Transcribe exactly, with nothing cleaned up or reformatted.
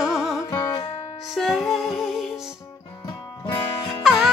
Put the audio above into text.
Says.